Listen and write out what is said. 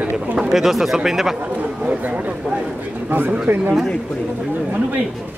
ಏ ದೋಸ್ತ, ಸ್ವಲ್ಪ ಹಿಂದೆ ಬಾ.